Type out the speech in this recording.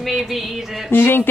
Maybe eat it. You think